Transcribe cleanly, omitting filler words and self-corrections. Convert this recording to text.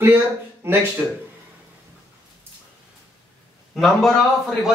Clear? Next, number of